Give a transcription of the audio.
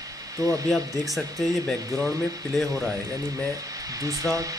तो अभी आप देख सकते हैं ये बैकग्राउंड में प्ले हो रहा है, यानी मैं दूसरा।